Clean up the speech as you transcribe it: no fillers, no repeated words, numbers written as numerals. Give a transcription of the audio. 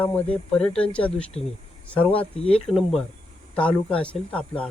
मध्ये पर्यटनच्या दृष्टीने सर्वात एक नंबर तालुका असेल तर आपला.